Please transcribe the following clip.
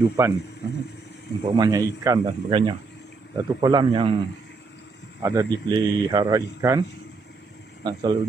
Kehidupan, umpamanya ikan dan sebagainya. Satu kolam yang ada dipelihara ikan, selalu.